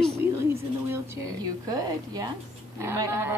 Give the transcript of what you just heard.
Wheelies in the wheelchair. You could, yes. You might have.